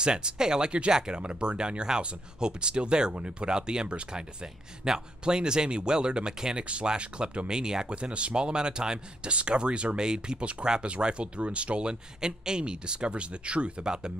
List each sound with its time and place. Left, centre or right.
0.0 s speech: right
7.0 s speech: right
7.4 s speech: right
7.9 s speech: right
9.9 s speech: right
11.4 s speech: right